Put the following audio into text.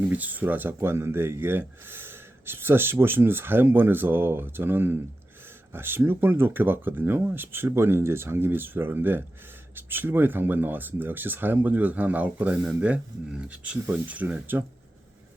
미치수라 잡고 왔는데 이게 14, 15, 16 4연번에서 저는 16번을 좋게 봤거든요. 17번이 이제 장기 미수라는데 17번이 당번 나왔습니다. 역시 4연번 중에서 하나 나올 거다 했는데 17번이 출연했죠.